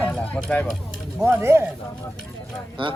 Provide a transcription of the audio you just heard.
บ่ใช่บ่ บ่เด้ ฮะ